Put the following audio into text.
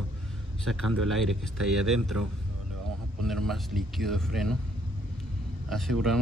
Sacando el aire que está ahí adentro. Le vamos a poner más líquido de freno, asegurando.